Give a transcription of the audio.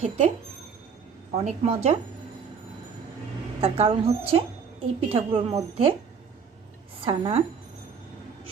খেতে অনেক মজা। তার কারণ হচ্ছে এই পিঠাগুলোর মধ্যে ছানা।